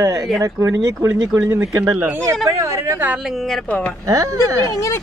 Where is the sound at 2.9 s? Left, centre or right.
Right.